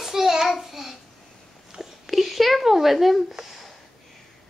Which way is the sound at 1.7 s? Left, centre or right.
Centre.